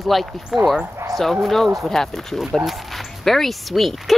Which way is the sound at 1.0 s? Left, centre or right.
Right.